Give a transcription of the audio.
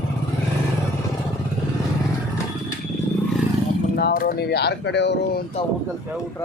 ನಮ್ಮನ್ನ ಅವರು ನೀವು ಯಾರ ಕಡೆಯವರು ಅಂತ ಊಟದಲ್ಲಿ ಕೇಳ್ಬಿಟ್ರೆ.